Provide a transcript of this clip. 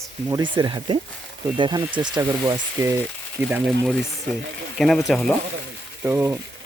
মরিচের হাটে। তো দেখানোর চেষ্টা করব আজকে কী দামে মরিচ কেনাবেচা হলো। তো।